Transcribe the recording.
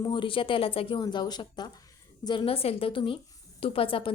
मोहरीच्या तेलाचा घेऊन जाऊ शकता. जर नसेल तर तुम्ही तुपाचा पण.